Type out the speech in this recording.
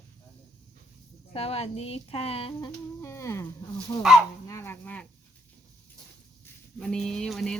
สวัสดีค่ะ โอ้โห น่ารักมาก วันนี้